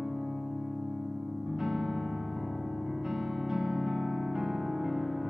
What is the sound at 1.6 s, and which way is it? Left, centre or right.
Electric piano, centre.